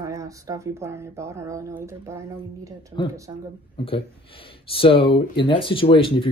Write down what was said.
Yeah, stuff you put on your bow. I don't really know either, but I know you need it to make it sound good. Okay. So in that situation, if you're